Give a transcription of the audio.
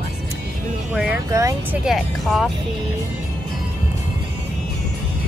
We're going to get coffee.